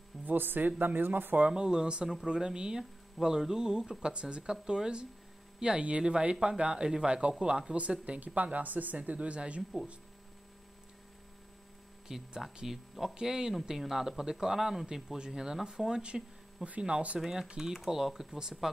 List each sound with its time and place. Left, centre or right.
0.2 s speech: right
1.5 s a man's voice: centre
4.4 s a man's voice: centre
8.0 s speech: right
12.1 s a man's voice: centre; by 17.2 s right
17.2 s a man's voice: centre